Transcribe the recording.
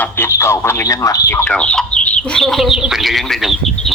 79 เพิ่นก็ยังมัก 79 เพิ่นก็ยังได้